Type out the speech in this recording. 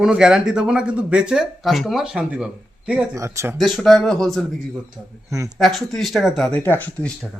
কোনো গ্যারান্টি দেবো না, কিন্তু বেচে কাস্টমার শান্তি পাবে, ঠিক আছে? আচ্ছা। 150 টাকা করে হোলসেল বিক্রি করতে হবে। 130 টাকা তাঁত, এটা 130 টাকা।